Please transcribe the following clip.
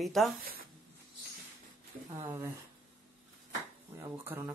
A ver, voy a buscar una.